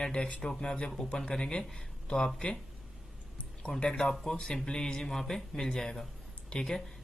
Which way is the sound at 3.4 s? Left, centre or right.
Left.